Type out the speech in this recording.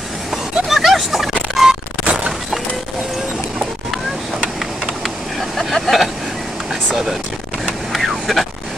Oh my gosh, look at that dog! I saw that too.